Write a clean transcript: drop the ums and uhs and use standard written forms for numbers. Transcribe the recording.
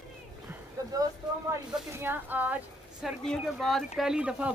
तो दोस्तों, हमारी बकरियां आज सर्दियों के बाद पहली दफ़ा।